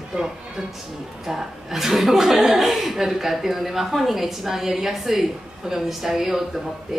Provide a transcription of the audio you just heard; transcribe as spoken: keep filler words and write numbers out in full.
とどっちがあの横になるかっていうので、まあ、本人が一番やりやすい歩様にしてあげようと思って。